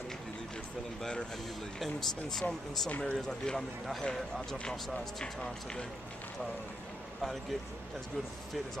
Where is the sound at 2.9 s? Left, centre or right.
Left.